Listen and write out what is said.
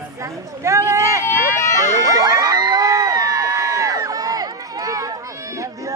Do it!